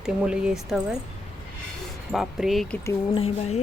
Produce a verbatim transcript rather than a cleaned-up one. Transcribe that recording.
ते मुलं येस्तवर. बापरे, किती ऊन आहे बाहेर.